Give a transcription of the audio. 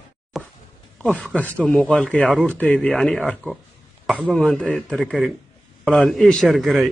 Qof kastoo muuqaalkay carruurtayda yacni arko, waxba maanta ay tari karin. Walaal, ii share garay.